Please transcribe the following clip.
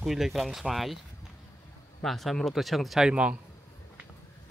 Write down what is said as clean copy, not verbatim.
គួយលេក្រងស្វាយបាទស្វាយមករត់ទៅឈឹងទៅឆៃហ្មង។